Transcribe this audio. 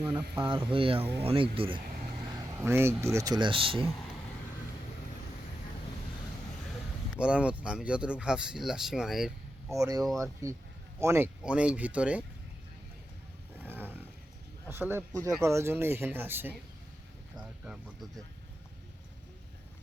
সীমানা পার হয়ে অনেক দূরে, অনেক দূরে চলে আসছি। বলার মতো না, আমি যতটুকু ভাবছি লাস্ট সীমানা, এর পরেও আর কি অনেক অনেক ভিতরে। আসলে পূজা করার জন্য এখানে আসে, এটা একটা বৌদ্ধদের।